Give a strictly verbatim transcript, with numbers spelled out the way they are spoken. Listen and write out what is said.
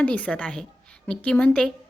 दिसत आहे. निक्की म्हणते.